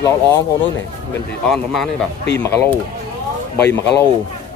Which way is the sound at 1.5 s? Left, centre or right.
Centre.